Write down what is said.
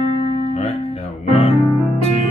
All right, now 1, 2.